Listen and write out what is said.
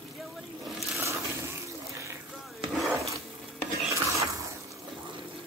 Yeah, what do you want?